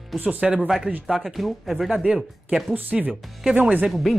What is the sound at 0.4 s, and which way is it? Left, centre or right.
Speech, centre.